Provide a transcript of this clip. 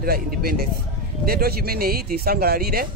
Independence. Ndiye tochi imeneyi tisangalalire.